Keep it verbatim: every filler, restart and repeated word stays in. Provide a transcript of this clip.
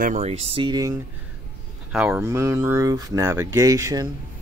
Memory seating, power moonroof, navigation.